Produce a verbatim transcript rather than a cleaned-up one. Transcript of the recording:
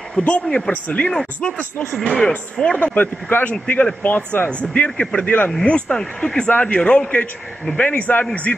Podobno je pri Saleenu, zelo tesno sodelujejo s Fordom, pa da ti pokažem tega lepotca, za dirke predelan Mustang, tukaj zadaj je roll cage, nobenih zadnjih zidkov.